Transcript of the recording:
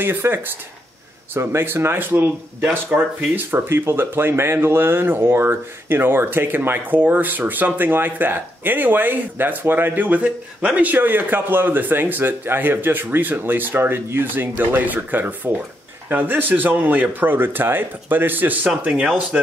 Affixed. So it makes a nice little desk art piece for people that play mandolin or, you know, or taking my course or something like that. Anyway, that's what I do with it. Let me show you a couple of other things that I have just recently started using the laser cutter for. Now this is only a prototype, but it's just something else that